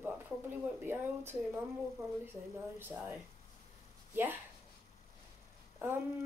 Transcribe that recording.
But I probably won't be able to. Mum will probably say no, so yeah.